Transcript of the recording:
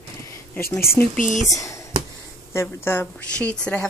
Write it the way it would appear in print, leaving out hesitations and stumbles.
There's my Snoopies, the sheets that I have.